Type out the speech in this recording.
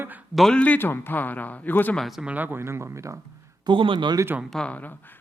널리 전파하라. 이것을 말씀을 하고 있는 겁니다. 복음을 널리 전파하라.